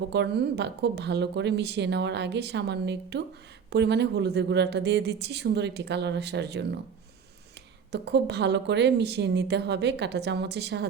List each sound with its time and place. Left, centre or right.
0.1 s a woman's voice: right
7.9 s a woman's voice: right